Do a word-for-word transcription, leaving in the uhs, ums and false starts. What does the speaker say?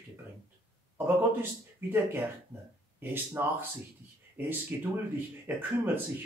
Bringt. Aber Gott ist wie der Gärtner. Er ist nachsichtig, er ist geduldig, er kümmert sich.